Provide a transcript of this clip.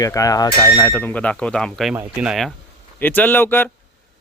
काय हा काय नाही तर तुमका दाखवतो, आमकाही माहिती नाही हा. ए चल लवकर.